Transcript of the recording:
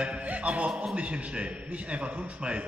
Aber ordentlich hinstellen, nicht einfach rumschmeißen.